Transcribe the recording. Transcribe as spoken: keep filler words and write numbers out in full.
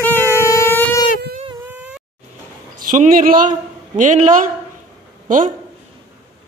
ಸುಮ್ಮನಿರ್ಲಾ ಏನ್ಲಾ? ಹಾಂ.